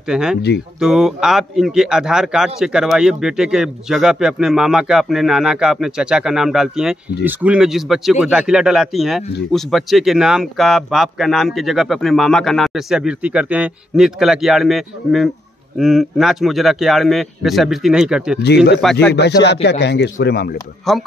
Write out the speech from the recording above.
हैं जी। तो आप इनके आधार कार्ड चेक करवाइए, बेटे के जगह पे अपने मामा का, अपने नाना का, अपने चाचा का नाम डालती हैं। स्कूल में जिस बच्चे को दाखिला डलाती हैं उस बच्चे के नाम का, बाप का नाम के जगह पे अपने मामा का नाम वेश्यावृत्ति करते हैं। नृत्य कला की आड़ में, नाच मुजरा के आड़ में वेश्यावृत्ति नहीं करते। जी भाई साहब, आप क्या कहेंगे इस पूरे मामले पर? हम।